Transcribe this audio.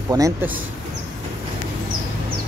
Componentes.